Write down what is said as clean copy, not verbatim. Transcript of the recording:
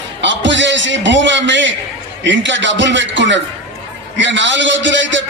అప్పు చేసి భూమి అమ్మి ఇంట్లో డబ్బులు పెట్టుకున్నాడు. ఇక నాలుగొద్దులైతే.